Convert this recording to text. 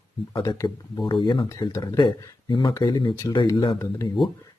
ಅದಕ್ಕೆ ಅವರು ಏನಂತ ಹೇಳ್ತಾರೆ ಅಂದರೆ, ನಿಮ್ಮ ಕೈಲಿ ನೀವು ಚಿಲ್ಲರೆ ಇಲ್ಲ ಅಂತಂದರೆ ನೀವು.